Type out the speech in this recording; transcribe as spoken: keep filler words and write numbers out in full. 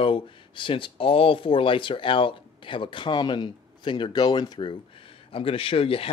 Since all four lights are out, have a common thing they're going through, I'm gonna show you how.